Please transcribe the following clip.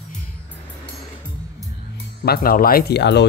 Bác nào lấy thì alo.